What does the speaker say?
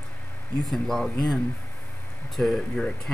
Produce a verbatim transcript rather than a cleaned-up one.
You can log in to your account.